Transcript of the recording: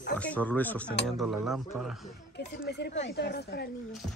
Pastor Luis sosteniendo la lámpara. Que se me sirve un poquito de arroz para el niño.